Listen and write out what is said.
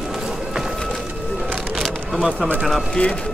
Tu ma same kanapki.